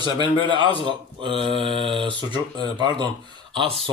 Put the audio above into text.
Ben böyle az sucuk, pardon, az.